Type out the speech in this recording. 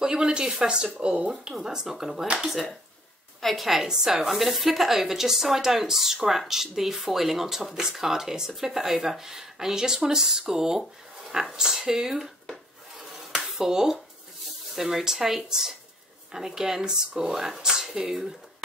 What you want to do first of all, oh, that's not going to work, is it? Okay, so I'm going to flip it over just so I don't scratch the foiling on top of this card here. So flip it over and you just want to score at 2, 4, then rotate and again score at 2,